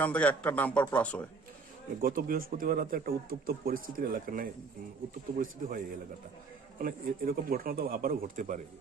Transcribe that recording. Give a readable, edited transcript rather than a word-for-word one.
এখান থেকে একটা ডাম্পার পাস হয়। গত বৃহস্পতিবার রাতে একটা উত্তপ্ত পরিস্থিতির এলাকা নেই, উত্তপ্ত পরিস্থিতি হয় এই এলাকাটা, মানে এরকম ঘটনা তো আবারও ঘটতে পারে।